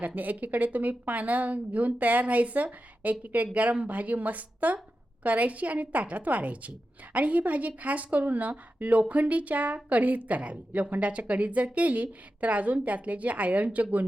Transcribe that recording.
नाही. एकीकडे तुम्ही पानं घेऊन तयार राहायचं, एकीकडे गरम भाजी मस्त करायची आणि ताटात वाढायची. आणि ही भाजी खास करून लोखंडीच्या कढईत करावी. लोखंडाच्या कढईत जर केली तर अजून त्यातले जे आयर्नचे गुण.